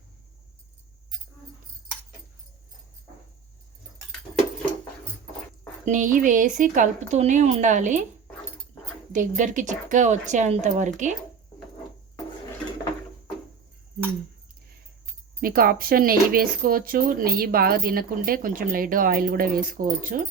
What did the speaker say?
నెయ్యి వేసి కలుపుతూనే ఉండాలి దగ్గరికి చిక్కగా వచ్చేంత వరకు. మీకు ఆప్షన్ నెయ్యి వేసుకోవచ్చు, నెయ్యి బాగా తినకుంటే కొంచెం లైట్గా ఆయిల్ కూడా వేసుకోవచ్చు.